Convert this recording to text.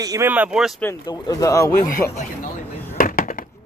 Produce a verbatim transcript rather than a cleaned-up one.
You made my board spin the, the uh, wheel.